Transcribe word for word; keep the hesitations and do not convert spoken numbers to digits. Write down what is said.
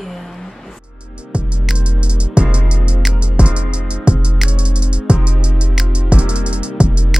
Yeah.